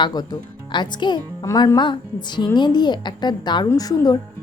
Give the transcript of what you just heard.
স্বাগত। আজকে আমার মা ঝিঙে দিয়ে একটা দারুণ সুন্দর